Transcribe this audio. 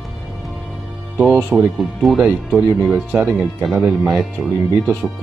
Todo sobre cultura e historia universal en el canal El Maestro. Lo invito a suscribirse.